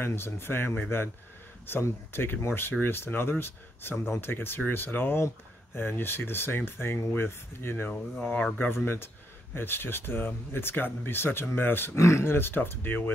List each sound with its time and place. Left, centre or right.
0.0 s speech: left
7.9 s speech: left
8.7 s speech: left
12.0 s speech: left